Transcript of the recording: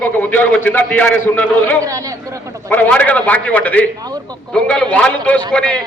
ఒక ఉద్యోగం వచ్చిందా టీఆర్ఎస్ ఉన్న రోజులు? మరి వాడు కదా బాకీ పడ్డది. దొంగలు వాళ్ళు దోసుకొని.